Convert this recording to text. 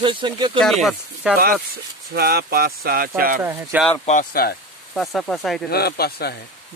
संख्या कमी आहे. 4, 5, 4, 5. 5, 6, 5, 6, 4. 5, 6 आहे. 4, 5, 6 आहे. 5, 6, 5, 6 आहे तिथं. हा, 5, 6 आहे.